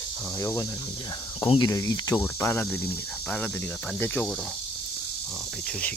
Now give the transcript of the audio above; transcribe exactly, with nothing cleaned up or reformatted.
어, 요거는 이제 공기를 이쪽으로 빨아들입니다. 빨아들이가 반대쪽으로 어, 배출시.